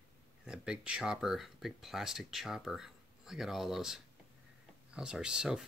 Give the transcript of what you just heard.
That big chopper, big plastic chopper. Look at all those. Those are so